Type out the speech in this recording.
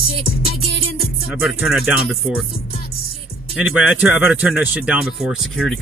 I better turn that down before. Anybody, I better turn that shit down before security.